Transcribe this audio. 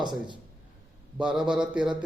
असायचं. 12-12, 13.